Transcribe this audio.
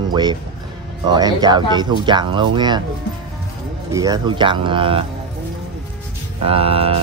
Việc. Rồi em chào chị Thu Trần luôn nha. Chị Thu Trần.